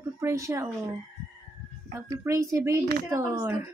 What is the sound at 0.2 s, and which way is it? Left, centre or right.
Speech, centre.